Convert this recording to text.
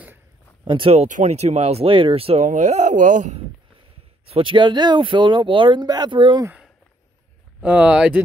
until 22 miles later. So I'm like, oh, well, that's what you got to do, filling up water in the bathroom. I did